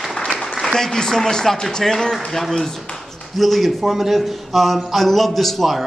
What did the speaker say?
Thank you so much, Dr. Taylor. That was really informative. I love this flyer.